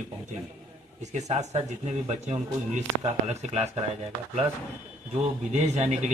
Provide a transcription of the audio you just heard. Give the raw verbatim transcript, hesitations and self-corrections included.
पहुंचेंगे। इसके साथ साथ जितने भी बच्चे हैं उनको इंग्लिश का अलग से क्लास कराया जाएगा, प्लस जो विदेश जाने के लिए।